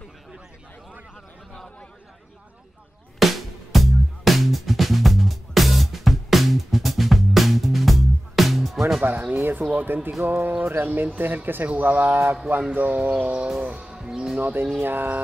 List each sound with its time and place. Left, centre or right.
3.2 s music: centre
9.0 s music: right
10.2 s speech: right
13.6 s music: right
13.9 s speech: centre
14.4 s speech: right